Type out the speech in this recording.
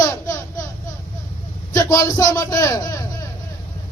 જે કોલસા માટે.